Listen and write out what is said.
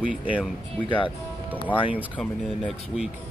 We got the Lions coming in next week.